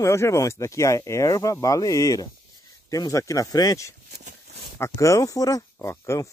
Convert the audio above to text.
Não é o gerbão, esse daqui é a erva baleeira. Temos aqui na frente a cânfora, ó,